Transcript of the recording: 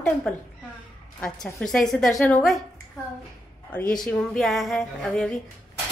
Temple. हाँ। अच्छा, फिर सही से दर्शन हो गए? हाँ। और ये शिवम भी आया है अभी अभी।